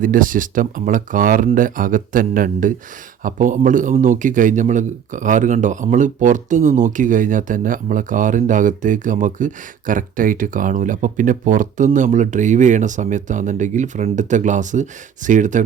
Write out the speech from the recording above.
ഇതിന്റെ സിസ്റ്റം നമ്മളെ കാറിന്റെ അകത്ത് തന്നെ ഉണ്ട്. അപ്പോൾ നമ്മൾ നോക്കിക്കഴിഞ്ഞാൽ നമ്മൾ കാറ് കണ്ടോ, നമ്മൾ പുറത്തുനിന്ന് നോക്കിക്കഴിഞ്ഞാൽ തന്നെ നമ്മളെ കാറിന്റെ അകത്തേക്ക് നമുക്ക് കറക്റ്റായിട്ട് കാണൂല. അപ്പോൾ പിന്നെ പുറത്തുനിന്ന് നമ്മൾ ഡ്രൈവ് ചെയ്യണ സമയത്താണെന്നുണ്ടെങ്കിൽ ഫ്രണ്ടത്തെ ഗ്ലാസ്, സൈഡത്തെ.